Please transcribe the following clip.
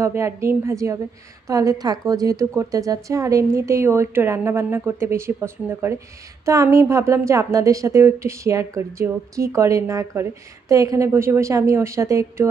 হবে আর ডিম ভাজি হবে, তাহলে থাকো, যেহেতু করতে যাচ্ছে। আর এমনিতেই ও একটু রান্না বান্না করতে বেশি পছন্দ করে। তো আমি ভাবলাম যে আপনাদের সাথেও একটু শেয়ার করি যে ও কী করে না করে। তো এখানে বসে বসে আমি ওর সাথে একটু